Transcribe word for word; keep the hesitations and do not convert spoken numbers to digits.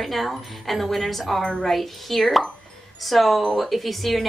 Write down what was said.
Right now, and the winners are right here. So if you see your name